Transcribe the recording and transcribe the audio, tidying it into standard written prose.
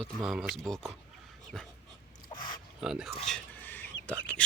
От мама збоку. На. А не хоче. Так, і